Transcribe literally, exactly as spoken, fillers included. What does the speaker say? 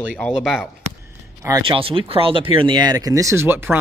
All about. All right, y'all, so we've crawled up here in the attic, and this is what prompted